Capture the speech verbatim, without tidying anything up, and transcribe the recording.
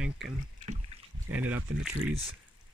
And ended up in the trees.